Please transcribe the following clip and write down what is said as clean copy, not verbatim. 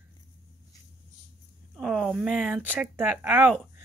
Oh man, check that out.